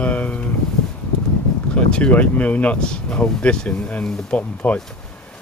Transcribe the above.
Looks like two 8mm nuts to hold this in and the bottom pipe.